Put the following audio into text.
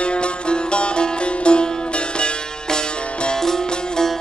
(no speech)